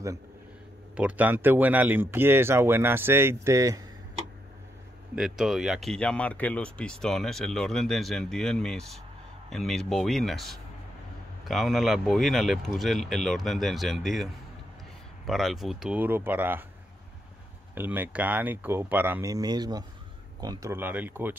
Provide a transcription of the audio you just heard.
Importante, buena limpieza, buen aceite, de todo. Y aquí ya marqué los pistones, el orden de encendido en mis bobinas. Cada una de las bobinas le puse el orden de encendido para el futuro, para el mecánico, para mí mismo, controlar el coche.